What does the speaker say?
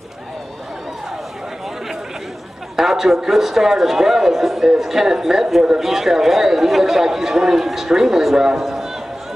Out to a good start as well as Kenneth Medwood of East LA. He looks like he's running extremely well.